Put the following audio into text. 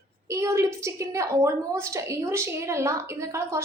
ഈ ഒരു ലിപ്സ്റ്റിക്കിന്റെ ഓൾമോസ്റ്റ് ഈ ഒരു ഷെയ്ഡല്ല, ഇതിനേക്കാളും കുറച്ച്.